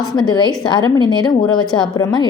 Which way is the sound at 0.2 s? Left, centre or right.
Centre.